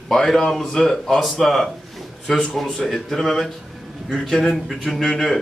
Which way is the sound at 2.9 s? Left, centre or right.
Centre.